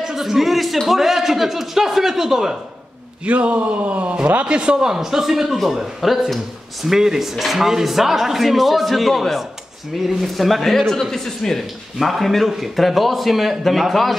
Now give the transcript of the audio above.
Smiri se, bolje. Neću da čutim. Šta si me tu doveo? Jo. Vrati se ovamo, što si me tu doveo? Reci mi. Smiri se, smiri se. Ali zašto si me ovdje doveo? Smiri mi se, makni mi ruke. Neću da ti se smirim. Makni mi ruke. Trebao si me da mi kažeš.